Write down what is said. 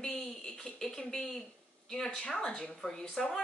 It can be, you know, challenging for you. So I